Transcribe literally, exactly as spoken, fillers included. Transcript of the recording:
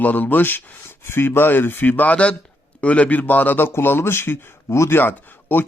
Kullanılmış. Fîmâ yani fî ma'nen, öyle bir manada kullanılmış ki vudiat. O.